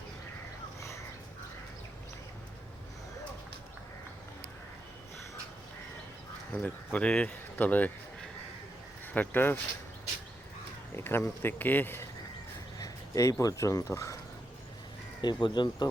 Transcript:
করে তলায় শাটার, এখান থেকে এই পর্যন্ত।